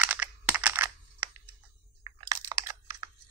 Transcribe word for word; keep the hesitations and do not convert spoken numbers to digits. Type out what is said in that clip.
(no speech)